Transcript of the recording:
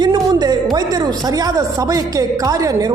ಇನ್ನು ಮುಂದೆ ವೈದ್ಯರು ಸರಿಯಾದ ಸಮಯಕ್ಕೆ ಕಾರ್ಯನಿರ್ವಹಿಸ.